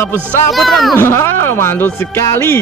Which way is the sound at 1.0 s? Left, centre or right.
Left.